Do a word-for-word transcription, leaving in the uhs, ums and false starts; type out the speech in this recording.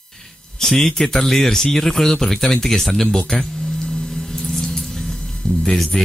Sí, ¿qué tal, líder? Sí, yo recuerdo perfectamente que estando en Boca, desde